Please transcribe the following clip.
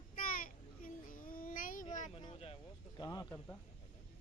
नहीं हुआ था। कहाँ करता?